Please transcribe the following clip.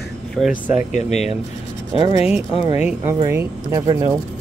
For a second, man. All right, all right, all right. Never know.